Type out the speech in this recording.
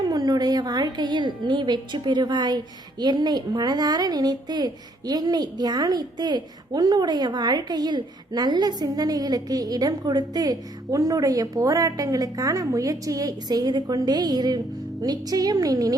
உன்னுடைய வாழ்க்கையில் நீ வெற்றி பெறுவாய். என்னை மனதார நினைத்து, என்னை தியானித்து, உன்னுடைய வாழ்க்கையில் நல்ல சிந்தனைகளுக்கு இடம் கொடுத்து உன்னுடைய போராட்டங்களுக்கான முயற்சியை செய்து கொண்டே இரு. நிச்சயம் நீ.